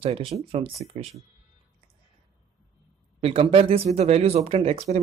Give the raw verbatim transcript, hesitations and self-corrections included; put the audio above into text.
Gyration from this equation. We'll compare this with the values obtained experimentally.